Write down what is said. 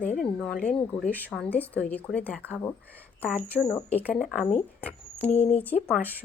নলেন গুড়ের সন্দেশ তৈরি করে দেখাবো। তার জন্য এখানে আমি নিয়ে নিয়েছি 500।